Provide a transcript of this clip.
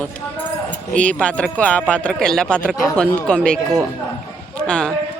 ಈ ಪಾತ್ರಕ್ಕೂ ಆ ಪಾತ್ರಕ್ಕೂ ಎಲ್ಲ ಪಾತ್ರಕ್ಕೂ ಹೊಂದ್ಕೊಬೇಕು. ಹಾಂ.